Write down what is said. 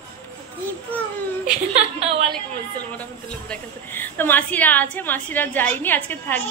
ওয়ালাইকুম আসসালাম ওয়া রাহমাতুল্লাহি ওয়া বারাকাতুহু। তো মাসিরা আছে, মাসিরা যায়নি, আজকে থাকবে।